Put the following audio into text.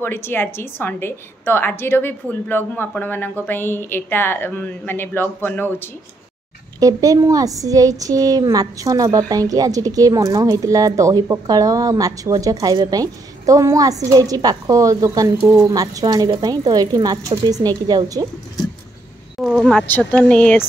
ପଡ଼ିଛି ଆଜି ସଣ୍ଡେ, ତ ଆଜିର ବି ଫୁଲ୍ ବ୍ଲଗ୍ ମୁଁ ଆପଣମାନଙ୍କ ପାଇଁ ଏଇଟା ମାନେ ବ୍ଲଗ୍ ବନଉଛି। ଏବେ ମୁଁ ଆସିଯାଇଛି ମାଛ ନେବା ପାଇଁକି। ଆଜି ଟିକେ ମନ ହେଇଥିଲା ଦହି ପଖାଳ ଆଉ ମାଛ ଭଜା ଖାଇବା ପାଇଁ, ତ ମୁଁ ଆସିଯାଇଛି ପାଖ ଦୋକାନକୁ ମାଛ ଆଣିବା ପାଇଁ। ତ ଏଠି ମାଛ ପିସ୍ ନେଇକି ଯାଉଛି। ମାଛ ତ ନେଇ।